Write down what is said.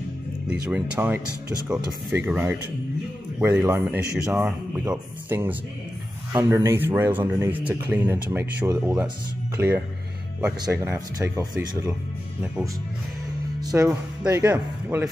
These are in tight, just got to figure out where the alignment issues are. We got things underneath, rails underneath to clean and to make sure that all that's clear. Like I say, I'm gonna have to take off these little nipples. So there you go. Well, if